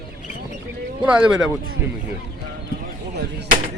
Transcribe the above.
Bu nədir belə bu tüklü mükü? O da bizim.